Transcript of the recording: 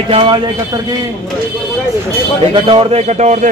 क्या आवाज है 71 की? एक कट्टा और दे, एक कट्टा और दे।